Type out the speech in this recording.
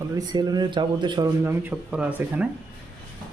Already সেলুনের যাবতীয় সরঞ্জাম সব করা আছে এখানে।